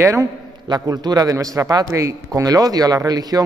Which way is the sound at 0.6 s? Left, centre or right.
Right.